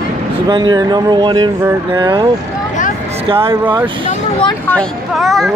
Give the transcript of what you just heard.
This has been your number one invert now. Yep. Skyrush. Number one hyper.